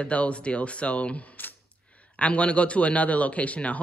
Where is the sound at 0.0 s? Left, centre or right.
Left.